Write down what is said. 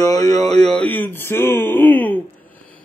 You too.